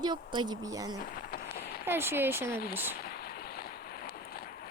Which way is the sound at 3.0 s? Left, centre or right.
Left.